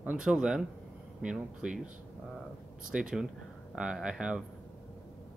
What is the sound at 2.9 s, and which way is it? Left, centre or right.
Speech, centre.